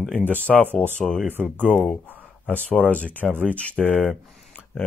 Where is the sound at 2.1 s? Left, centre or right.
Left.